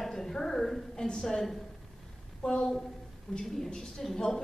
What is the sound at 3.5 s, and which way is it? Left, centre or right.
Speech, centre.